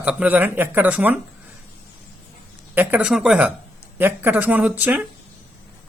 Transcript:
আপনারা জানেন এক কাঠা সমান কয় হাত? এক কাঠা সমান হচ্ছে